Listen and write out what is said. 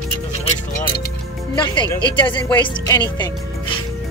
Doesn't waste a lot of Nothing. It doesn't waste anything.